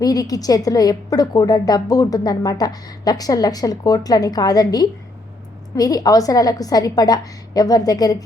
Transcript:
వీరికి చేతిలో ఎప్పుడు కూడా డబ్బు ఉంటుందన్నమాట. లక్షల లక్షల కోట్లని కాదండి, వీరి అవసరాలకు సరిపడా ఎవరి దగ్గరికి.